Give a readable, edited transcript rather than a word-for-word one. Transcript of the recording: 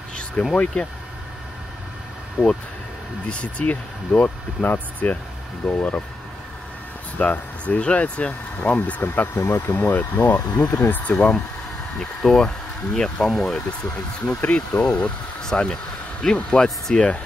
Автоматической мойки от 10 до 15 долларов. Сюда заезжаете, вам бесконтактной мойкой моют, но внутренности вам никто не помоет. Если вы хотите внутри, то вот сами. Либо платите.